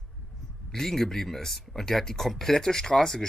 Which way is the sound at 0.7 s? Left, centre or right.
Centre.